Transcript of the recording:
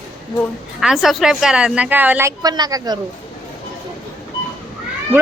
Unsubscribe करा, नका like पण नका करू.